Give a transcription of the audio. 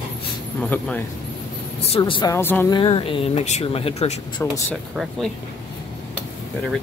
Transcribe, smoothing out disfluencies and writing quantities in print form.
I'm gonna hook my service valves on there and make sure my head pressure control is set correctly. Got everything.